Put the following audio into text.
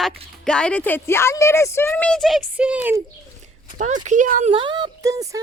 Gayret et. Yerlere sürmeyeceksin. Bak ya, ne yaptın sen?